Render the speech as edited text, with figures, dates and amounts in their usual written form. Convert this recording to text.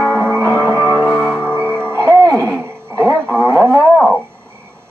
Hey, there's Luna now.